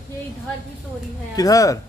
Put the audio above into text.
ये इधर भी तोरी है। किधर?